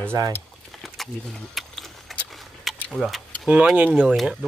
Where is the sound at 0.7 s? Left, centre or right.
Centre.